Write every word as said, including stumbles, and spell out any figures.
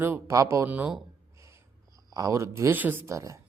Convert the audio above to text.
ಪಾಪವನ್ನು ಅವರು ದ್ವೇಷಿಸ್ತಾರೆ.